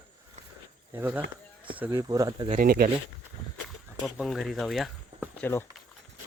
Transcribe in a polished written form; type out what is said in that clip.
हे बघा, सगळी पोरं आता घरी निघाली. आपण पण घरी जाऊया. चलो.